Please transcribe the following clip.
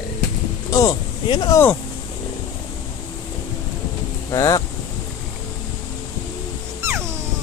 Oh, ayan na oh. Nak.